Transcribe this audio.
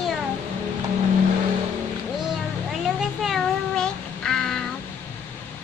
Ano gusto mo make up?